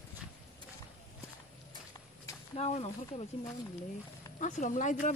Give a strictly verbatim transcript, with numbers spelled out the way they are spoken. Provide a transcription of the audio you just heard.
Dawo nong horke ba chin dawo le. Asrom lai dro.